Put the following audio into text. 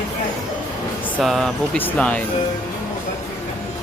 Sa Bobby's Line.